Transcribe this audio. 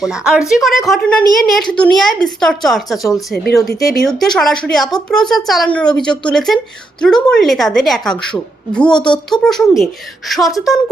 আরজি করে ঘটনা নিয়ে নেট দুনিয়ায় বিস্তর চর্চা চলছে। বিরোধীদের বিরুদ্ধে সরাসরি অপপ্রচার চালানোর অভিযোগ তুলেছেন তৃণমূল নেতাদের একাংশ। ভুয়ো তথ্য প্রসঙ্গে সচেতন।